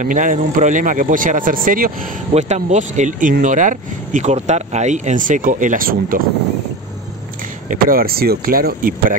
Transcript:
Terminar en un problema que puede llegar a ser serio, o está en vos el ignorar y cortar ahí en seco el asunto. Espero haber sido claro y práctico.